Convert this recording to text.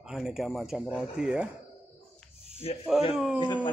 Aneka macam roti ya. Aduh.